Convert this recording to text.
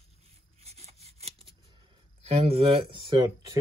And the third.